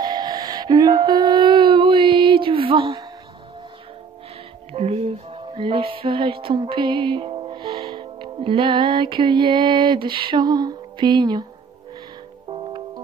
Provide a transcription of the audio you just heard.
Le bruit du vent, les feuilles tombées, la cueillette des champignons.